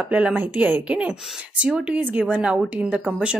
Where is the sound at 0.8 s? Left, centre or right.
Right.